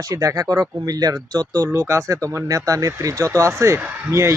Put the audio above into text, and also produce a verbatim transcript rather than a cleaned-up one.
আসি দেখা করো। কুমিল্লার যত লোক আছে, তোমার নেতা নেত্রী যত আছে, নিয়ে।